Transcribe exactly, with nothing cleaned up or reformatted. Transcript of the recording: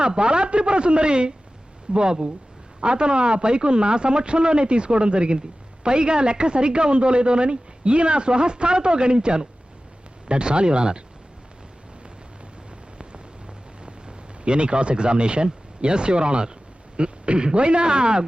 Bala Tripura Sundari బాబు, అతను ఆ పైకు నా సమక్షంలోనే తీసుకోవడం జరిగింది. పైగా లెక్క సరిగ్గా ఉందో లేదోనని ఈ నా స్వహస్తాలతో గణించాను. That's all, Your Honour. Any cross examination? Yes, Your Honour. Govinda.